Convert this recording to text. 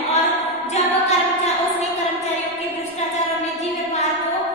और जब उसने कर्मचारियों के भ्रष्टाचार और निजी व्यापार को।